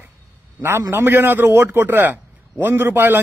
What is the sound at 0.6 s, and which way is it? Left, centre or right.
A man's voice, right.